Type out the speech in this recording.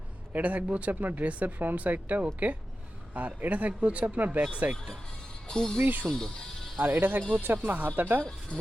এটা থাকবে হচ্ছে আপনার ড্রেসের ফ্রন্ট সাইডটা, ওকে। আর এটা থাকবে হচ্ছে আপনার ব্যাক সাইডটা, খুবই সুন্দর। আর এটা থাকবে হচ্ছে আপনার হাতাটা।